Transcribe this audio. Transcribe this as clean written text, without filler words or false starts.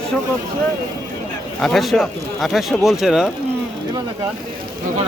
2800, 2800 বলছে না?